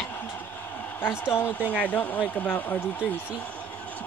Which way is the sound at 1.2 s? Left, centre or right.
Left.